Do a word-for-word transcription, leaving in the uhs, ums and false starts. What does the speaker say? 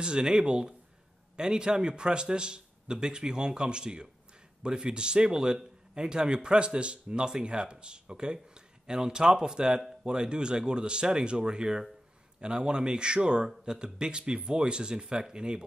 This is enabled, anytime you press this, the Bixby Home comes to you. But if you disable it, anytime you press this, nothing happens, okay? And on top of that, what I do is I go to the settings over here, and I wanna make sure that the Bixby voice is in fact enabled.